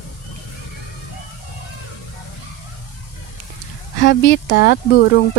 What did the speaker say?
Habitat burung.